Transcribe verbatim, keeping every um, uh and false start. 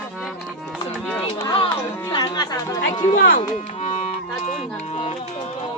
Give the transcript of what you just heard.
Akiwang.